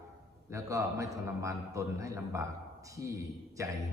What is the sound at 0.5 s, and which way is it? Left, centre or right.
A man's voice, centre.